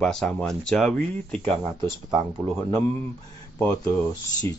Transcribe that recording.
Pasamuan Jawi 346 pada.